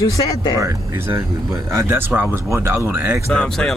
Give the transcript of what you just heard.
You said that. Right, exactly. But that's what I was wondering. I was going to ask that. I'm saying,